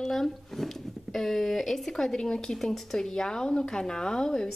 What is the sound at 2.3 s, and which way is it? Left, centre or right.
Speech, left.